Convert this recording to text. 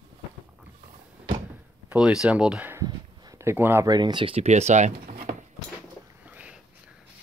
Fully assembled. Take one operating 60 PSI.